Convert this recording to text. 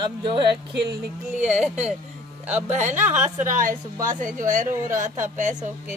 अब जो है खिल निकली है, अब है ना हंस रहा है, सुबह से जो है रो रहा था पैसों के।